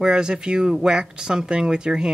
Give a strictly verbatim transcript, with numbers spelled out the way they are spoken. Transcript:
Whereas if you whacked something with your hand,